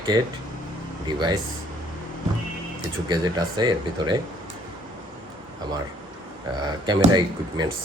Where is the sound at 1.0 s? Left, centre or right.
Centre.